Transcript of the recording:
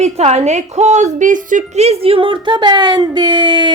Bir tane Cosby sürpriz yumurta beğendi.